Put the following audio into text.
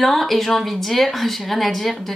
Et j'ai envie de dire, j'ai rien à dire.